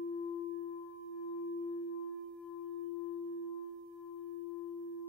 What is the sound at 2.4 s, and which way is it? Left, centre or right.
Singing bowl, left.